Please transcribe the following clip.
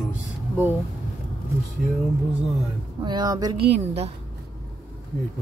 Wo? Muss hier irgendwo sein. Oh ja, wir gehen da.